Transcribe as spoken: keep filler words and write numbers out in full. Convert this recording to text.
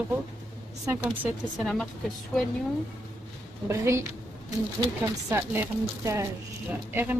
euros cinquante-sept. C'est la marque Soignons Brie. Brie comme ça, l'Ermitage.